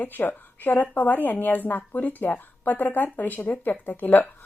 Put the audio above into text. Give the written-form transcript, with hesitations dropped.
अध्यक्ष शरद पवार यांनी आज नागपूर इथल्या पत्रकार परिषदेत व्यक्त केलं.